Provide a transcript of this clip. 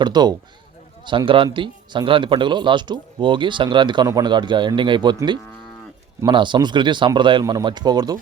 ఇక్కడితో సంక్రాంతి పండుగలో లాస్ట్ భోగి, సంక్రాంతి, కనుమ పండుగ ఎండింగ్ అయిపోతుంది. మన సంస్కృతి సాంప్రదాయాలు మనం మర్చిపోకూడదు.